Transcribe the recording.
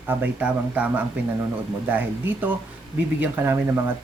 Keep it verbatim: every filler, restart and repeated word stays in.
Abay, tamang-tama ang pinanonood mo dahil dito bibigyan ka namin ng mga